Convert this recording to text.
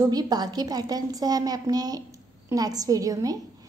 जो भी बाकी पैटर्न्स है मैं अपने नेक्स्ट वीडियो में।